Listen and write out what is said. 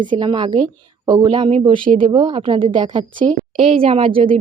ছিলাম আগে, ওগুলো আমি বসিয়ে দেব, আপনাদের দেখাচ্ছি। এই যে আমার যদি।